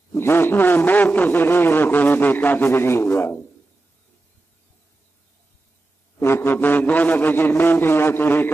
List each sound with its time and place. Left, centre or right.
0.1 s a man's voice: left
6.1 s a man's voice: left